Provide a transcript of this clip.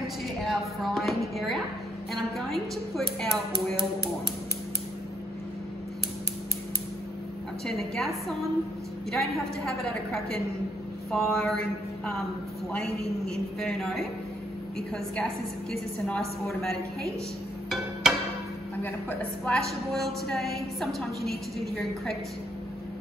To our frying area, and I'm going to put our oil on. I've turned the gas on. You don't have to have it at a cracking fire, flaming inferno, because gas gives us a nice automatic heat. I'm going to put a splash of oil today. Sometimes you need to do your correct